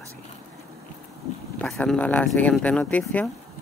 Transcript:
Así. Pasando a la siguiente noticia.